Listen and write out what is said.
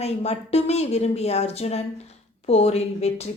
மட்டுமே விரும்பிய அர்ஜுனன் போரில் வெற்றி.